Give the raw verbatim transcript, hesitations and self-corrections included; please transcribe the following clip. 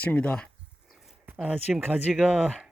입니다. 아, 지금 가지가.